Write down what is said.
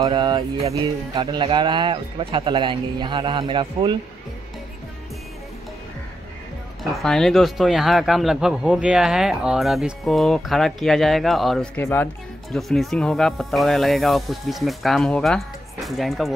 और ये अभी गार्डन लगा रहा है, उसके बाद छाता लगाएंगे। यहाँ रहा मेरा फूल। तो फाइनली दोस्तों यहाँ का काम लगभग हो गया है और अब इसको खड़ा किया जाएगा और उसके बाद जो फिनिशिंग होगा, पत्ता वगैरह लगेगा और कुछ बीच में काम होगा डिजाइन का वो।